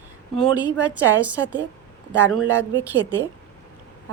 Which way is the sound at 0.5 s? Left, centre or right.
Centre.